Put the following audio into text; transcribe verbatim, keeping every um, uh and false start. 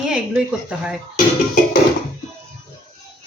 এগুলোই করতে হয়।